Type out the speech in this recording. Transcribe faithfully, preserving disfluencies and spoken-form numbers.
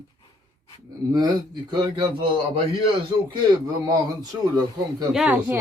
Ne, die können kein Floss. Aber hier ist okay, wir machen zu, da kommt kein Ja, Floss.